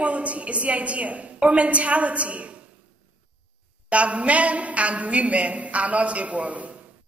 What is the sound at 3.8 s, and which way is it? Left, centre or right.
A woman's voice, right.